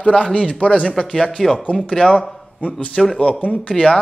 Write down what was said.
Capturar lead, por exemplo, aqui, ó, como criar